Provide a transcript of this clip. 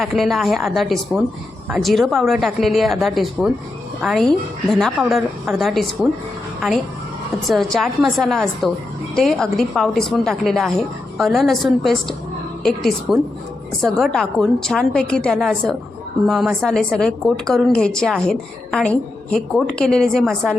टाकलेला आहे अर्धा टीस्पून, जिरं पावडर टाकलेली आहे अर्धा टीस्पून आणि धना पावडर अर्धा टीस्पून आणि चाट मसाला असतो ते अगदी पाव टीस्पून टाकलेला आहे. आलं लसूण पेस्ट 1 टीस्पून. सगळं टाकून छानपैकी त्याला असं मसाले सगळे कोट करून घ्यायचे आहेत आणि हे कोट केलेले जे मसाले.